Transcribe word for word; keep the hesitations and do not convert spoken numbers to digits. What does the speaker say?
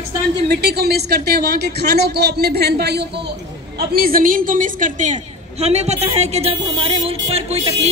पाकिस्तान की मिट्टी को मिस करते हैं, वहाँ के खानों को, अपने बहन भाइयों को, अपनी ज़मीन को मिस करते हैं। हमें पता है कि जब हमारे मुल्क पर कोई तकलीफ।